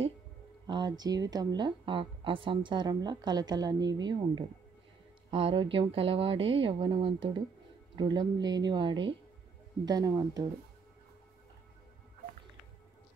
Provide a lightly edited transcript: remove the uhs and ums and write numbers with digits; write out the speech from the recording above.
ఆ జీవితంలో ఆ సంసారంలో కలతలు అనేవి ఉండవు. ఆరోగ్యం కలవాడే యవ్వనవంతుడు, రుణం లేనివాడే ధనవంతుడు.